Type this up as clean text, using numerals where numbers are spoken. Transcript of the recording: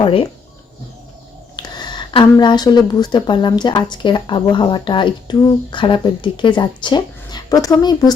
পরে আমরা আসলে বুঝতে পারলাম যে আজকের আবহাওয়াটা একটু খারাপের দিকে যাচ্ছে। প্রথমেই।